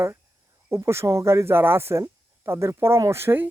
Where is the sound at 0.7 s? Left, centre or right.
Right.